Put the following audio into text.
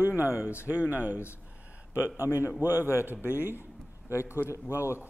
Who knows, who knows? But, I mean, were there to be, they could well